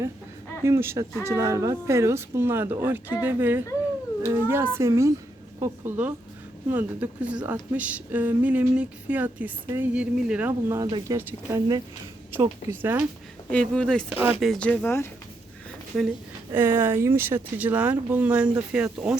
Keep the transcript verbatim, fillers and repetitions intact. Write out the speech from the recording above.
Yumuşatıcılar var. Peros. Bunlar da orkide ve e, yasemin kokulu. Bunlar da dokuz yüz altmış e, milimlik, fiyatı ise yirmi lira. Bunlar da gerçekten de çok güzel. Evet, burada ise A B C var. Böyle e, yumuşatıcılar. Bunların da fiyatı on.